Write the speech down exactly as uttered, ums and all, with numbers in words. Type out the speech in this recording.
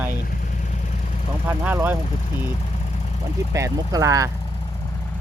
สองพันห้าร้อยหกสิบสี่ วันที่ แปด มกรา